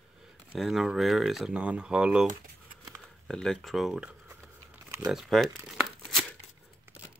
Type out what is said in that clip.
And our rare is a non-holo Electrode. Last pack.